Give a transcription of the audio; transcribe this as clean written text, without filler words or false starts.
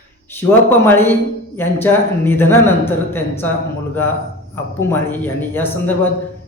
शिवाप्पा माळी यांच्या निधनानंतर त्यांचा मुलगा अप्पू माळी यांनी या संदर्भात.